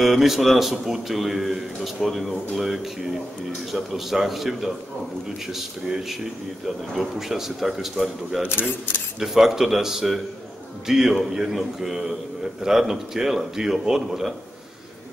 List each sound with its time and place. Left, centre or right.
0.0 s a man's voice: centre
8.5 s speech: left
9.2 s a man's voice: centre